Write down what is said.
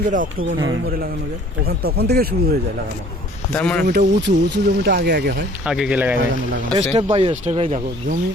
যেটা অক্টোবর নভেম্বরে লাগানো যায়, ওখান তখন থেকে শুরু হয়ে যায় লাগানো। তার মানে জমিটা উঁচু উঁচু জমিটা আগে আগে হয়, আগে গিয়ে লাগাই লাগানো লাগানো step by step. এই দেখো জমি।